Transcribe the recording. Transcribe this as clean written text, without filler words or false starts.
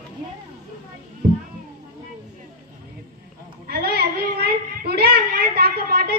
Hello everyone. Today I'm going to talk about a